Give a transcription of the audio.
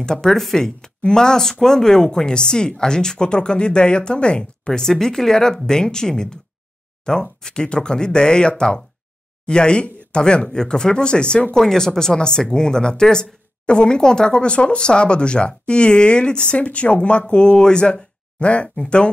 Tá perfeito. Mas quando eu o conheci, a gente ficou trocando ideia também. Percebi que ele era bem tímido. Então, fiquei trocando ideia e tal. E aí, tá vendo? É o que eu falei pra vocês, se eu conheço a pessoa na segunda, na terça, eu vou me encontrar com a pessoa no sábado já. E ele sempre tinha alguma coisa, né? Então,